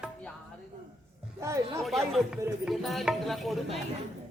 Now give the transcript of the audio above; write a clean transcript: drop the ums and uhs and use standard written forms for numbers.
யாரு? ஏய், என்ன பாய் ரோட்டு மாதிரி இருக்குது? என்ன இதெல்லாம் கொடுமை.